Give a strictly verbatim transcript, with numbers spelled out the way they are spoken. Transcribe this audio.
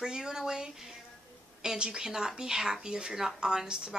For you in a way, and you cannot be happy if you're not honest about.